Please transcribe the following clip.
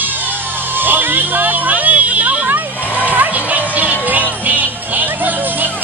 Are you all ready? The Red Content.